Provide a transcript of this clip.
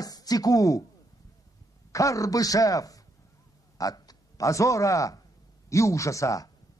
Пластику Карбышев от позора и ужаса.